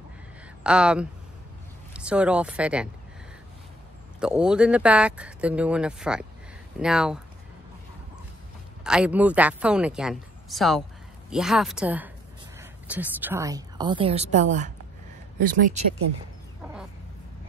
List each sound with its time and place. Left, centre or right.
0.7 s speech: centre
4.2 s speech: centre
8.8 s a woman's voice: centre; by 15.8 s right